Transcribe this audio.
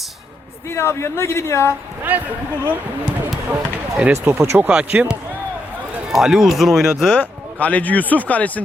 İsteyin abi, yanına gidin ya. Enes topa çok hakim. Ali uzun oynadı. Kaleci Yusuf kalesini.